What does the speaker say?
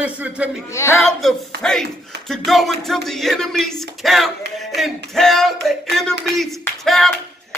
Listening to me? Have the faith to go into the enemy's camp and tear the enemy's camp.